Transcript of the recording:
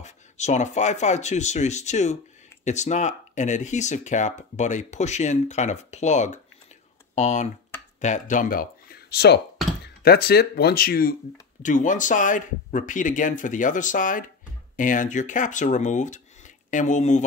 So on a 552 Series 2, it's not an adhesive cap, but a push-in kind of plug on that dumbbell. So that's it. Once you do one side, repeat again for the other side, and your caps are removed, and we'll move